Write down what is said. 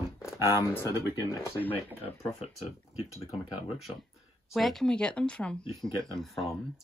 So that we can actually make a profit to give to the Comic Art Workshop. So where can we get them from? You can get them from